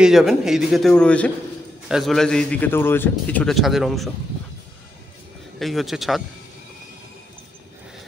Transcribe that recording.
পেয়ে যাবেন। এই দিকেতেও রয়েছে, as well as এই দিকেতেও রয়েছে কিছুটা ছাদের অংশ। এই হচ্ছে ছাদ।